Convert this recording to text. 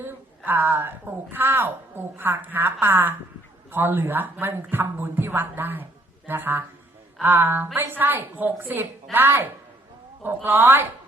ปลูกข้าวปลูกผักหาปลา พอเหลือมันทำบุญที่วัดได้นะคะ ไม่ใช่60ได้600